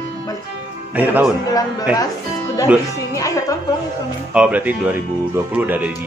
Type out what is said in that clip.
Balik. Akhir tahun? 2019 udah di sini, akhir tahun pulang ke. Oh, berarti 2020 udah ada di